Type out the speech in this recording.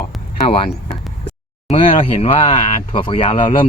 5 วัน เมื่อเราเห็นว่าถั่วฝักยาวเราเริ่ม